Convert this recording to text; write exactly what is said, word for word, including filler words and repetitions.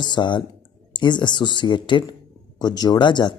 साल is associated को जोड़ा जाता।